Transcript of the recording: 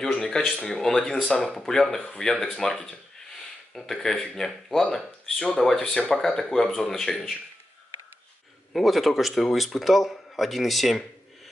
Надежный и качественный. Он один из самых популярных в Яндекс.Маркете. Вот такая фигня. Ладно, все, давайте всем пока. Такой обзор на чайничек. Ну вот я только что его испытал. 1,7.